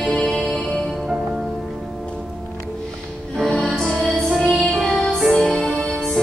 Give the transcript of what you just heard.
At his feet thou sitst.